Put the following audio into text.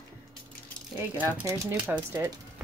There you go. Here's a new Post-it.